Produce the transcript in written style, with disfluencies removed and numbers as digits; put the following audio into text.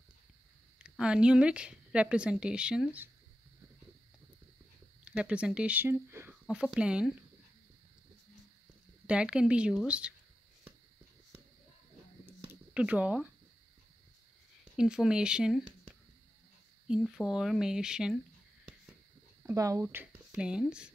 A numeric representation of a plane that can be used to draw information about planes.